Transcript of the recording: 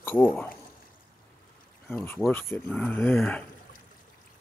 Cool. That was worth getting out of there.